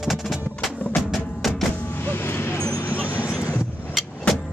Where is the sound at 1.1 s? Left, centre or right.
Centre.